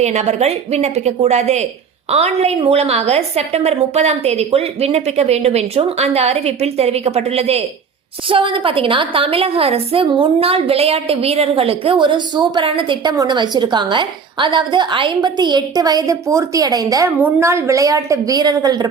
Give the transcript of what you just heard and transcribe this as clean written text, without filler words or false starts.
நபர்கள் விண்ணப்பிக்க கூடாது. ஆன்லைன் மூலமாக செப்டம்பர் 30ஆம் தேதிக்குள் விண்ணப்பிக்க வேண்டும் என்றும் அந்த அறிவிப்பில் தெரிவிக்கப்பட்டுள்ளது. ஸோ வந்து பார்த்தீங்கன்னா தமிழக அரசு முன்னாள் விளையாட்டு வீரர்களுக்கு ஒரு சூப்பரான திட்டம் ஒன்று வச்சிருக்காங்க. அதாவது 58 வயது பூர்த்தி அடைந்த முன்னாள் விளையாட்டு வீரர்கள்.